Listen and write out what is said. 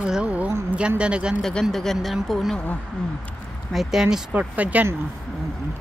Hello, oh. Ang ganda na ganda, ganda, ganda ng puno, oh. May tennis court pa dyan, oh.